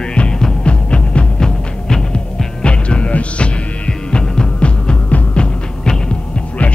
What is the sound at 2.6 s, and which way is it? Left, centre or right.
Music, left.